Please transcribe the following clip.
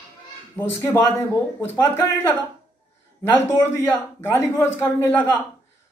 वो उसके बाद में वो उत्पात करने लगा, नल तोड़ दिया, गाली गलौज करने लगा।